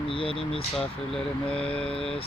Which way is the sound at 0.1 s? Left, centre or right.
Centre.